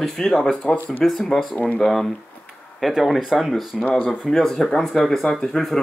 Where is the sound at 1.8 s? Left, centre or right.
Centre.